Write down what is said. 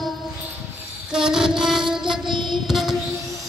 Gananatha Deepam.